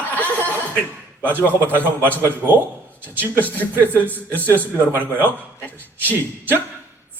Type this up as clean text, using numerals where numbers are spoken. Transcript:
마지막 한번 다시 한번 맞춰가지고 자, 지금까지 트리플 S였습니다로 가는 거예요. 자, 시작!